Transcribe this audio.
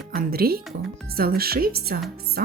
Андрійко залишився сам.